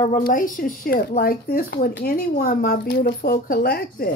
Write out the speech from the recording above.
A relationship like this with anyone, my beautiful collective.